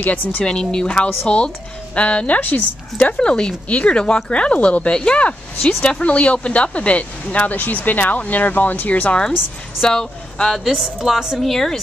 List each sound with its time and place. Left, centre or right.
0.0 s speech: left
0.4 s a woman's voice: centre; by 3.2 s left
3.2 s speech: centre; by 9.1 s left
9.8 s speech: centre
10.6 s a woman's voice: centre
11.3 s a woman's voice: centre